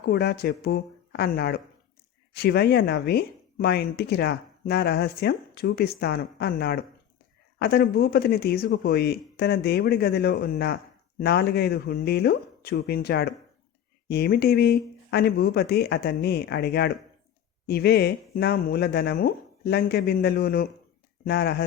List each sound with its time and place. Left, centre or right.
0.0 s speech: left